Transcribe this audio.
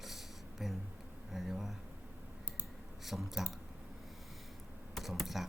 เป็นอะไรว่า สมศักดิ์ สมศักดิ์